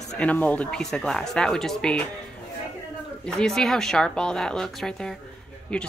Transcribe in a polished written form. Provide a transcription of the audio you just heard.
In a molded piece of glass. That would just be, you see how sharp all that looks right there?